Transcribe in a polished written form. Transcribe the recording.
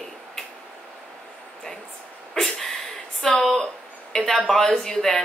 Thanks. So if that bothers you, then